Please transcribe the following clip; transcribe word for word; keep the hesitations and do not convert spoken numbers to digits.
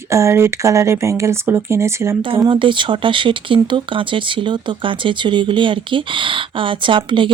Red কালারের ব্যাঙ্গেলসগুলো কিনেছিলাম, তার মধ্যে ছটা সেট কিন্তু কাঁচের ছিল। তো কাঁচের চুড়িগুলি আর কি চাপ লেগে।